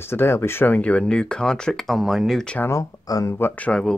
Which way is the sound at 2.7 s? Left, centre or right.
Left.